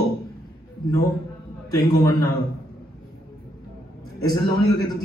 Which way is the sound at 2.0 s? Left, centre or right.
Centre.